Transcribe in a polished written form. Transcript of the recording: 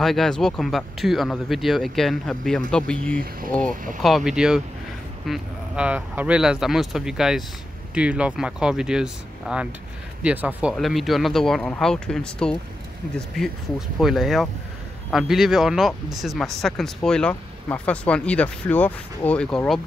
Hi guys, welcome back to another video. Again, a BMW or a car video. I realized that most of you guys do love my car videos, and yes, I thought let me do another one on how to install this beautiful spoiler here. And believe it or not, this is my second spoiler. My first one either flew off or it got robbed.